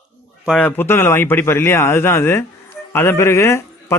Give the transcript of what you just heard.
புத்தகங்களை வாங்கி படிப்பார் இல்லையா, அதுதான் அது. அதன் பிறகு.